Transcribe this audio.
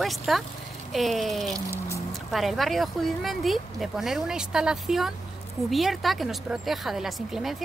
Propuesta para el barrio de Judimendi de poner una instalación cubierta que nos proteja de las inclemencias.